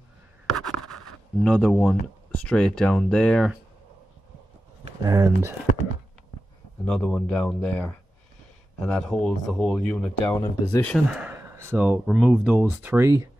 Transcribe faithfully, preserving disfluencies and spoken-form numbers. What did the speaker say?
Another one straight down there, and another one down there, and that holds the whole unit down in position. So remove those three.